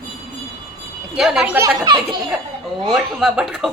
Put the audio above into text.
કેમ એમ કરતા કરતા હોઠમાં બટકો.